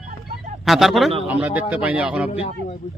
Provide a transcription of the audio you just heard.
হ্যাঁ, তারপরে আমরা দেখতে পাইনি এখন অবধি।